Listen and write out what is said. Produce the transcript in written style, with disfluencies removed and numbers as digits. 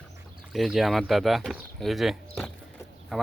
এই যে আমার দাদা, এই যে।